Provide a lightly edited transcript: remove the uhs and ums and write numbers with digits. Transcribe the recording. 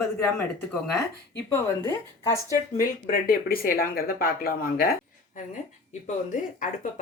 50 gram எடுத்துக்கோங்க. இப்போ வந்து custard milk bread எப்படி செய்யலாங்கிறத பார்க்கலாம் வாங்க. பாருங்க, இப்போ வந்து அடுப்பை